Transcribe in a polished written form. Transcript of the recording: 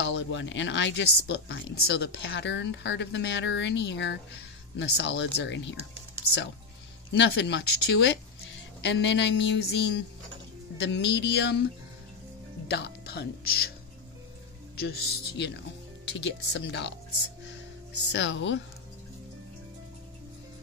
Solid one, and I just split mine. So the patterned Heart of the Matter in here, and the solids are in here. So nothing much to it. And then I'm using the medium dot punch, just, you know, to get some dots. So